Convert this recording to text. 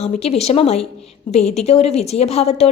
ആമിക്ക് വിഷമമായി. വേദിക ഒരു വിജയഭാവത്തോടെ.